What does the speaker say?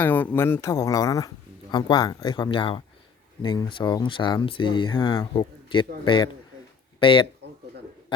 เหมือนเท่าของเรานะเนาะความกว้างเอ้ยความยาวอะ หนึ่งสองสามสี่ห้าหกเจ็ดแปด แปด ของตัวนั้น